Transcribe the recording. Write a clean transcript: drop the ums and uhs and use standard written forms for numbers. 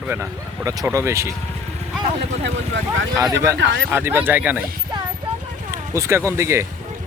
পারবে না, ওটা ছোট বেশি। তাহলে কোথায় বসবো আদিবা? আদিবা জায়গা নাই। ফুচকা কোন দিকে?